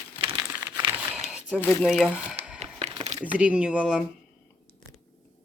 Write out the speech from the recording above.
Це, видно, я зрівнювала.